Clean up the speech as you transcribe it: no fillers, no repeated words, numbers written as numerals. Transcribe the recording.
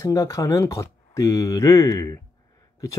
생각하는 것들을, 그쵸?